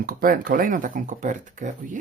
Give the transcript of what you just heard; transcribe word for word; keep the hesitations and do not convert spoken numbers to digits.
Koper- kolejną taką kopertkę. Ojej.